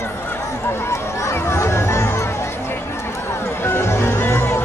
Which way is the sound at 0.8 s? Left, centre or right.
Left.